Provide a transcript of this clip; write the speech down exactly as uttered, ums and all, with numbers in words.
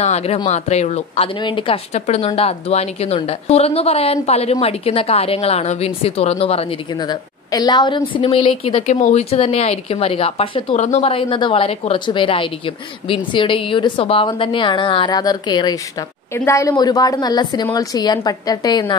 ആഗ്രഹം മാത്രമേ ഉള്ളൂ. അതിനുവേണ്ടി കഷ്ടപ്പെടുന്നുണ്ട്, അധ്വാനിക്കുന്നുണ്ട്. തുറന്നു പറയാൻ പലരും മടിക്കുന്ന കാര്യങ്ങളാണ് വിൻസി തുറന്നു പറഞ്ഞിരിക്കുന്നത്. എല്ലാവരും സിനിമയിലേക്ക് ഇതൊക്കെ മോഹിച്ചു തന്നെയായിരിക്കും വരിക. പക്ഷെ തുറന്നു പറയുന്നത് വളരെ കുറച്ചു പേരായിരിക്കും. വിൻസിയുടെ ഈ ഒരു സ്വഭാവം തന്നെയാണ് ആരാധകർക്ക് ഏറെ ഇഷ്ടം. എന്തായാലും ഒരുപാട് നല്ല സിനിമകൾ ചെയ്യാൻ പറ്റട്ടെ എന്നാണ്.